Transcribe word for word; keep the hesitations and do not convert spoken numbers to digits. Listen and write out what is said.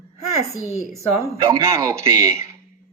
ห้าสี่สอง สองห้าหกสี่